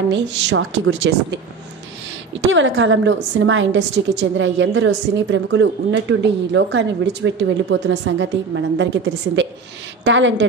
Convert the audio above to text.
షాక్కి గురిచేసింది. ఇటీవల కాలంలో సినిమా ఇండస్ట్రీకి చెందిన ఎందరో సినీ ప్రముఖులు ఉన్నట్టుండి ఈ లోకాన్ని విడిచిపెట్టి వెళ్ళిపోతున్న సంగతి మనందరికీ తెలిసిందే. టాలెంటెడ్.